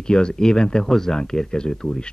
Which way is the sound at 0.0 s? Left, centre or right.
Left.